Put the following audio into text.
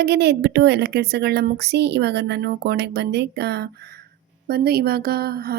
ಹಾಗೆಯೇ ಎದ್ಬಿಟ್ಟು ಎಲ್ಲ ಕೆಲಸಗಳನ್ನ ಮುಗಿಸಿ ಇವಾಗ ನಾನು ಕೋಣೆಗೆ ಬಂದೆ. ಬಂದು ಇವಾಗ.